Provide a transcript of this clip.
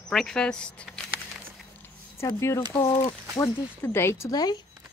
Breakfast. It's a beautiful, what is the day today?